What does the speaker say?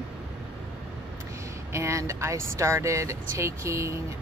And I started taking